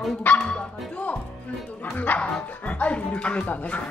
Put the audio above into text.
아이고, 블루도 안아줘? 블루도, 우리 블루도 안아줘. 아이고, 우리 블루도 안아줘.